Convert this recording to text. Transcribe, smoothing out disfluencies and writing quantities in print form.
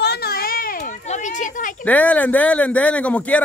Los bichitos hay que... Delen, delen, delen, como quiera.